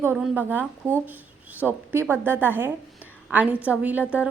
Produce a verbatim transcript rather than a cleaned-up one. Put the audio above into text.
करून बघा, खूप सोपी पद्धत आहे आणि चवीला तर.